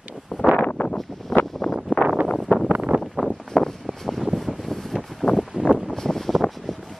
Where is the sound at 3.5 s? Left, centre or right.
Centre.